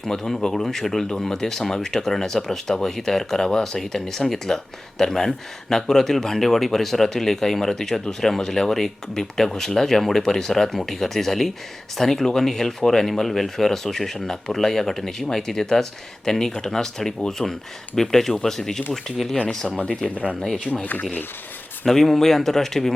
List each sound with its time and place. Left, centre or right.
0.1 s speech: centre
19.7 s speech: left
20.7 s speech: centre
21.8 s speech: centre